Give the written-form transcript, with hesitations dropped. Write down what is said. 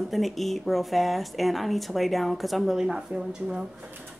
Something to eat real fast, and I need to lay down because I'm really not feeling too well.